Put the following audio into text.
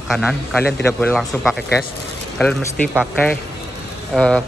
Makanan, kalian tidak boleh langsung pakai cash. Kalian mesti pakai.